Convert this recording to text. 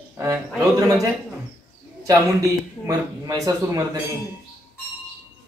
रौद्र म्हणजे चामुंडी, महिषासूर मर्दनी.